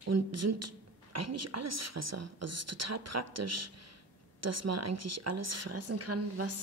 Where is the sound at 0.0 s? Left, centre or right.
Right.